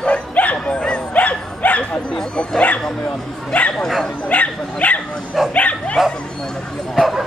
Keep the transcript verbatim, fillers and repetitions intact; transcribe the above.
Aber äh, an dem Problem kann man ja ein bisschen arbeiten, wenn ich von Anfang an mit meiner Tiere.